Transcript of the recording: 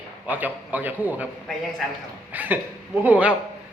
ออกจากหูครับ ไปยังสันครับ บูฮูครับ